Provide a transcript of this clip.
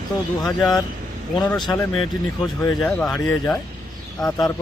তো 2015 সালে মেয়েটি নিখোঁজ হয়ে যায় বা হারিয়ে যায়। তারপর।